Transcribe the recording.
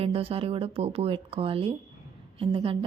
రెండోసారి కూడా పోపు పెట్టుకోవాలి, ఎందుకంటే.